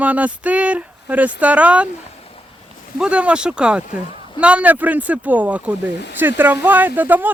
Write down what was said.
Монастир, ресторан. Будемо шукати. Нам не принципово куди. Чи трамвай, додамо.